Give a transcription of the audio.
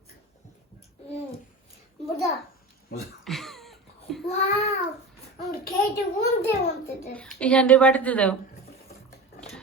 Burada. Wow. I'm খেতে বলতে বলতে। এখানটা বাড়িতে দাও।